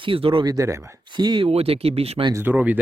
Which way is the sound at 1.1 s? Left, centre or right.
Right.